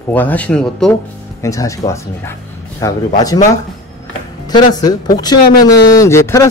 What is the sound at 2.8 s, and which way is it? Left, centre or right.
Speech, centre.